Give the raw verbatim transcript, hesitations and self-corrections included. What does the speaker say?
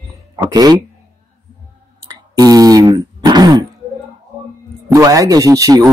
Ok? E no R a gente